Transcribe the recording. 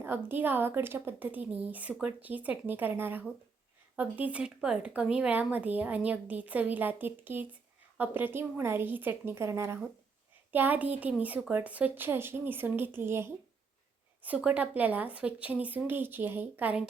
अगदी गावाकडच्या पद्धतीने सुकटची चटणी करणार आहोत. अगदी झटपट कमी वेळामध्ये आणि अगदी चवीला तितकीच अप्रतिम होणारी ही चटणी करणार आहोत. त्याआधी इथे मी सुकट स्वच्छ अशी निसून घेतलेली आहे. सुकट आपल्याला स्वच्छ निसून घ्यायची आहे, कारण